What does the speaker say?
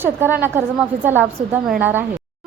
शेतकऱ्यांना कर्जमाफीचा लाभ सुद्धा मिळणार आहे.